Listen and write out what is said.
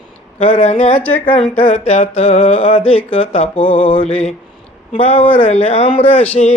करण्याचे कंठ त्यात अधिक तापोले. बावरले अमरशी.